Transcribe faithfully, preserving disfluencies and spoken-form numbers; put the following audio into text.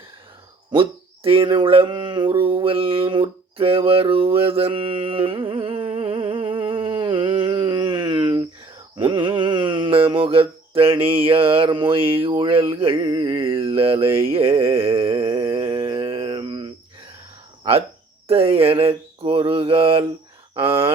முத்தினுளம் முறுவல் முற்ற வருவதன் முன் முன்ன முகத்தணியார் மொய் உழல்கள் அலைய அத்த எனக்கொருகால்.